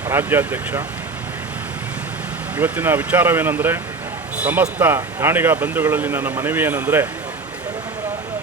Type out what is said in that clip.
ರಾಜ್ಯಾಧ್ಯಕ್ಷ. ಇವತ್ತಿನ ವಿಚಾರವೇನೆಂದರೆ, ಸಮಸ್ತ ಗಾಣಿಗ ಬಂಧುಗಳಲ್ಲಿ ನನ್ನ ಮನವಿ ಏನಂದರೆ,